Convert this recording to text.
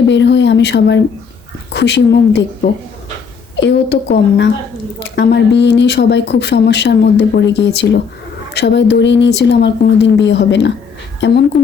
বের হয়ে আমি সবার খুশি মুখ দেখব, এও তো কম না। আমার বিয়ে নিয়ে সবাই খুব সমস্যার মধ্যে পড়ে গিয়েছিল। সবাই দৌড়িয়ে নিয়েছিল আমার কোনোদিন বিয়ে হবে না। এমন কোনো।